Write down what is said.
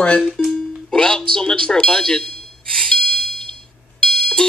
It. Well, so much for a budget.